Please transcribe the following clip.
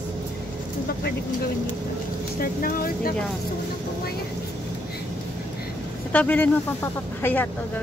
Ano ba pwede kong gawin dito? Start na nga ulit ako. Sige. Gusto ko nang pumayat. Ito, bilhin mo pang papapayat. O, gawin.